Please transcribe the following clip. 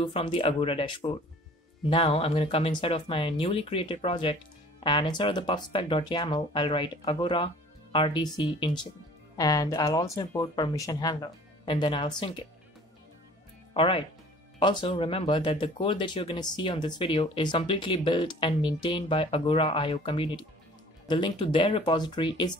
From the Agora dashboard. Now I'm going to come inside of my newly created project, and inside of the pubspec.yaml, I'll write Agora RDC engine, and I'll also import permission handler, and then I'll sync it. Alright, also remember that the code that you're going to see on this video is completely built and maintained by Agora IO community. The link to their repository is